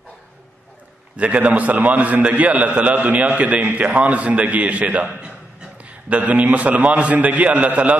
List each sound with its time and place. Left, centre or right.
1.1 s a man's voice: right